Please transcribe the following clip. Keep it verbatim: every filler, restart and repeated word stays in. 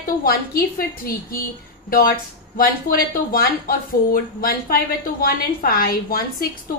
तो वन की फिर थ्री की dots, one four है तो वन और four, one five है तो one and five, one six तो।